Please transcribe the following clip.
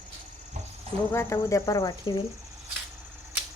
बघू आता उद्या परवा ठेवीन.